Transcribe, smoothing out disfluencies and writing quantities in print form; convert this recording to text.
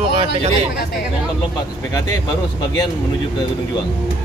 Jadi lompat-lompat SPKT baru sebagian menuju ke Gunung Juang.